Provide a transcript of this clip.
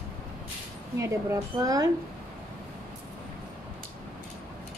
Ini ada berapa?